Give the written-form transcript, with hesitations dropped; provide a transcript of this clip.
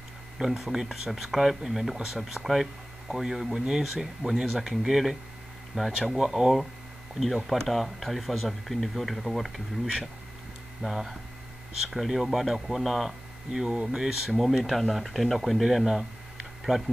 Don't forget to subscribe, imeandikwa subscribe. Kwa hiyo bonyeza kengele na chagua all kwa ajili ya kupata taarifa za vipindi vyote tutakavyokuwa tukivirusha. Na siku ya leo baada ya kuona hiyo gas thermometer, na tutaenda kuendelea na platinum.